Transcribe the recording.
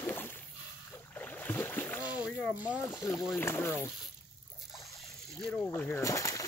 Oh, we got a monster, boys and girls. Get over here.